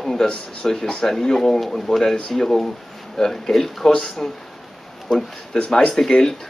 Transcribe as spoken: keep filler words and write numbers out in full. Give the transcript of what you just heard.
Dass solche Sanierung und Modernisierung äh, Geld kosten. Und das meiste Geld